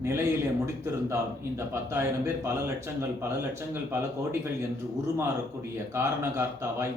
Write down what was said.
நிலையிலே முடித்திருந்தால் இந்த 10,000 பேர் பல லட்சங்கள் பல லட்சங்கள் பல கோடிகள் என்று உருமாறக்கூடிய காரணகார்த்தாவாய்.